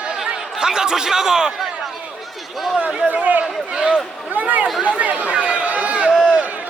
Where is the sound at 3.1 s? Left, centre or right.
Right.